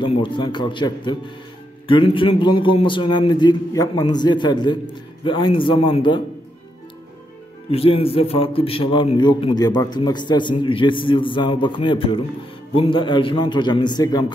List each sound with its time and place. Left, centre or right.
0.0 s a man's voice: centre
7.7 s a man's voice: left